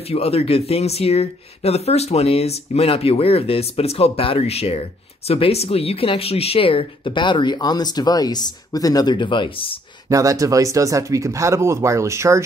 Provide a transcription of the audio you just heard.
A few other good things here. Now the first one is, you might not be aware of this, but it's called BatteryShare. So basically you can actually share the battery on this device with another device. Now that device does have to be compatible with wireless charging.